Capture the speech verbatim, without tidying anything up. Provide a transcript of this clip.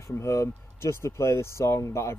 From home just to play this song that I've